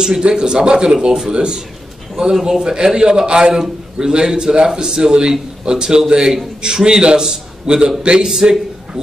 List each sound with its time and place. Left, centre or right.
0.0 s a man's voice: centre